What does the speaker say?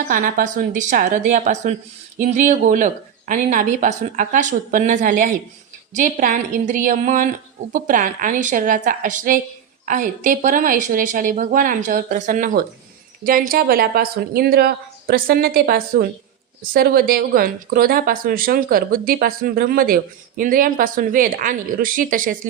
कानापासून दिशा, हृदयापासून इंद्रिय गोलक आणि नाभीपासून आकाश उत्पन्न झाले आहे. जे प्राण, इंद्रिय, मन, उपप्राण आणि शरीराचा आश्रय आहे, ते परम ऐश्वर्यशाली भगवान आमच्यावर प्रसन्न होत. ज्यांच्या बलापासून इंद्र, प्रसन्नतेपासून सर्व देवगण, क्रोधापासून शंकर, बुद्धीपासून ब्रह्मदेव, इंद्रियांपासून वेद आणि ऋषी तसेच.